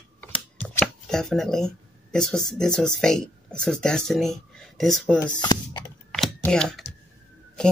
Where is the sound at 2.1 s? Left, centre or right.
Centre.